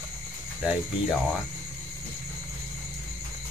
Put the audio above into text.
Đây bí đỏ.